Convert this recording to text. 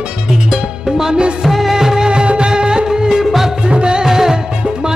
मन से।